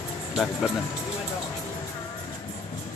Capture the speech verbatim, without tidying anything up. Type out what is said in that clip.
ได้แป๊บนึง